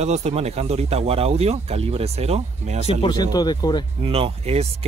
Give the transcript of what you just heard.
Estoy manejando ahorita War Audio, calibre 0. Me ha 100% de cobre. No, es